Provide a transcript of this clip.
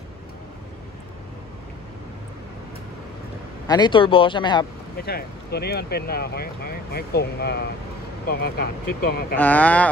อันนี้เทอร์โบใช่ไหมครับ ไม่ใช่ ตัวนี้มันเป็นหอยโข่ง กรองอากาศชุดกรองอากาศ